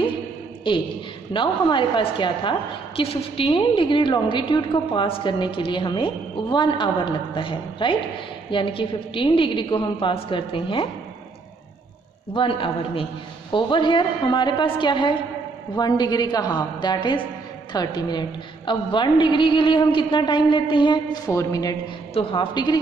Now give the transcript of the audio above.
8। Now हमारे पास क्या था कि 15 डिग्री लॉन्गिट्यूड को पास करने के लिए हमें 1 आवर लगता है, राइट। यानी कि 15 डिग्री को हम पास करते हैं 1 आवर में। ओवर here हमारे पास क्या है, 1 डिग्री का half, that is 30 minute. अब 1 डिग्री के लिए हम कितना टाइम लेते हैं, 4 मिनट। तो हाफ डिग्री।